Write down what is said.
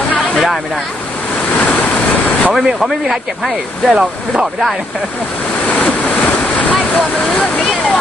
ไม่ได้ไม่ได้ เขาไม่มีใครเก็บให้ไม่ใช่เราไม่ถอดไม่ได้นะ ไม่กลัวมันลื่นไม่ใช่